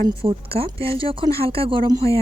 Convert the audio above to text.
1/4 cup. তেল যখন হালকা গরম হয়ে